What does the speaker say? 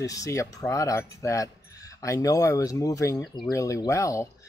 To see a product that I know I was moving really well.